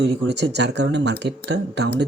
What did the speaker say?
তৈরি করেছে, যার কারণে মার্কেটটা ডাউনের।